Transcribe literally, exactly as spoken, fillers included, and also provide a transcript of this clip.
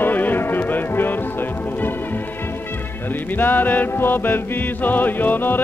Il più bel fior sei tu. Per rimirare il tuo bel viso io non.